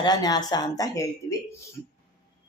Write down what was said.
ಕರನ್ಯಾಸ ಅಂತ ಹೇಳ್ತೀವಿ.